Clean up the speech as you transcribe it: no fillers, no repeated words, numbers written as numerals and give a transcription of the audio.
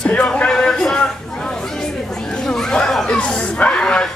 You okay there, son? Anyway.